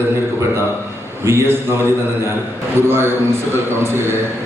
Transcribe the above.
തിരഞ്ഞെടുക്കപ്പെട്ട VS Navneet എന്ന ഞാൻ ഗുരുവായൂർ മുനിസിപ്പൽ കൗൺസിലിലെ.